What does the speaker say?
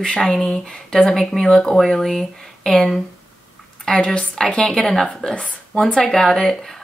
Shiny, doesn't make me look oily, and I can't get enough of this. Once I got it,